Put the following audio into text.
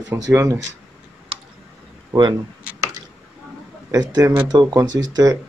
Funciones. Bueno, este método consiste